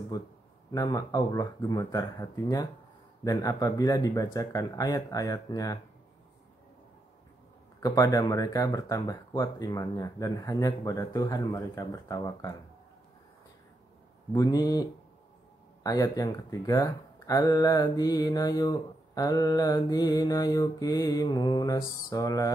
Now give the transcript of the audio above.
Nama Allah gemetar hatinya, dan apabila dibacakan ayat-ayatnya kepada mereka bertambah kuat imannya, dan hanya kepada Tuhan mereka bertawakal. Bunyi ayat yang ketiga, alladzina yuqimunas.